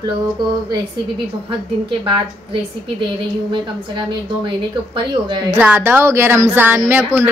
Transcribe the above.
लोगों को रेसिपी भी बहुत दिन के बाद रेसिपी दे रही हूँ मैं, कम से कम 1-2 महीने के ऊपर ही हो गया है। ज्यादा हो गया, रमजान में अपन।